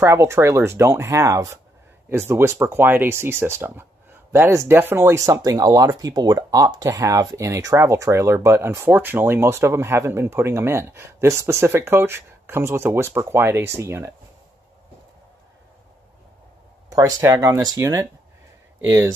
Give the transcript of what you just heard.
Travel trailers don't have is the WhisperQuiet AC system. That is definitely something a lot of people would opt to have in a travel trailer, but unfortunately, most of them haven't been putting them in. This specific coach comes with a WhisperQuiet AC unit. Price tag on this unit is